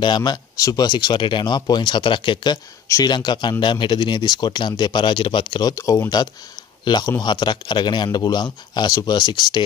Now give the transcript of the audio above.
කණ්ඩායම සුපර් 6 වටේට යනවා පොයින්ට්ස් 4ක් එක්ක. ශ්‍රී ලංකා කණ්ඩායම හෙට දිනේදී ස්කොට්ලන්තය පරාජයට පත් කරොත් ඔවුන්ටත් ලකුණු 4ක් අරගෙන යන්න පුළුවන් සුපර් 6.